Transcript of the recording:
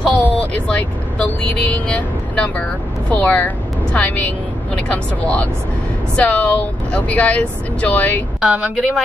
Pole is like the leading number for timing when it comes to vlogs. So I hope you guys enjoy. I'm getting my